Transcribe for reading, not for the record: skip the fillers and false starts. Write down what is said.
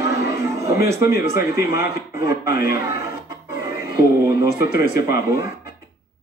Bo mes ta mira esaki ta imagen ku bo ta haña ku nos ta trese pa bo.